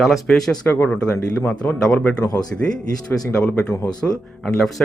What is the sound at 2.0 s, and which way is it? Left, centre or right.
Speech, centre.